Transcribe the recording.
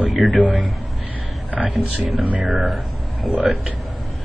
What you're doing. I can see in the mirror what.